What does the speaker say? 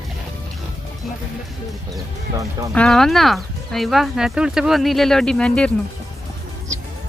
ആ വന്നാ? അയ്യവാ, നേരത്തെ വിളിച്ചപ്പോ വന്നില്ലല്ലോ, ഡിമാൻഡ് ആയിരുന്നു.